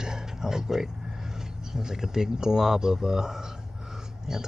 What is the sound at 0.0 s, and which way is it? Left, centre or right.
Speech, centre.